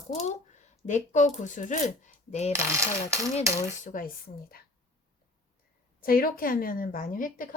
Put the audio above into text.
내 거 구슬을 내 만칼라통에 넣을 수가 있습니다. 자, 이렇게 하면은 많이 획득.